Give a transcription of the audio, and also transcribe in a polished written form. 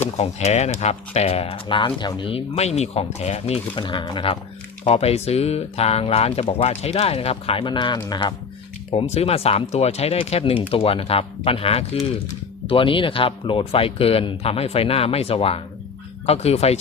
เป็นของแท้นะครับ แต่ร้านแถวนี้ไม่มีของแท้นี่คือปัญหานะครับ พอไปซื้อทางร้านจะบอกว่าใช้ได้นะครับ ขายมานานนะครับ ผมซื้อมา 3 ตัวใช้ได้แค่ 1 ตัวนะครับ ปัญหาคือตัวนี้นะครับโหลดไฟเกินทำให้ไฟหน้าไม่สว่าง ก็คือไฟ